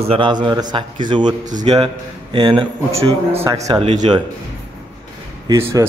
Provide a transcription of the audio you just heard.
Razmeri 8.30 ga eni 3.80 lik joy. 100%